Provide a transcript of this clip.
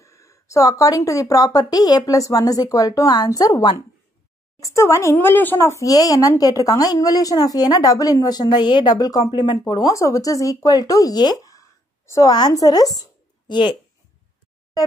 So according to the property, A plus 1 is equal to answer 1. Next one, involution of A என்னன்னு கேட்டிருக்காங்க. Involution of ஏனா double inversion தான், ஏ double complement போடுவோம். So which is equal to A. So answer is A.